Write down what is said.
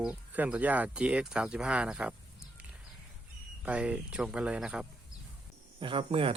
เครื่องตัดหญ้า GX 35นะครับ ไปชมกันเลยนะครับ เมื่อ